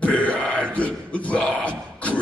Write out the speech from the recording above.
Behind the